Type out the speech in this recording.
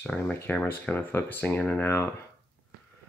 Sorry, my camera's kind of focusing in and out.